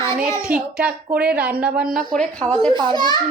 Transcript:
মানে ঠিকঠাক করে রান্না বান্না করে খাওয়াতে পারবো কি।